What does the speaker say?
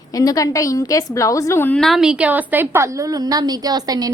ఎందుకంటే in case బ్లౌజులు ఉన్నా మీకే వస్తాయి, పళ్ళులు ఉన్నా మీకే వస్తాయి. నేను.